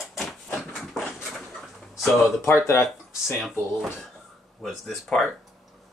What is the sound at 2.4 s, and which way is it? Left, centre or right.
Speech, left.